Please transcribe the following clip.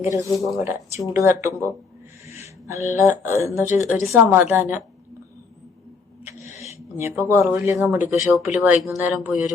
ഭയങ്കര സുഖം ഇവിടെ ചൂട് തട്ടുമ്പോൾ നല്ല ഒരു സമാധാനം. ഇനിയിപ്പോൾ കുറവില്ലെങ്കിൽ മെഡിക്കൽ ഷോപ്പിൽ വൈകുന്നേരം പോയി ഒരു